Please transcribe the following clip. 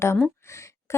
ఉంటాము.